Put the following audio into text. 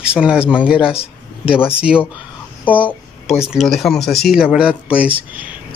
Son las mangueras de vacío o pues lo dejamos así. La verdad pues.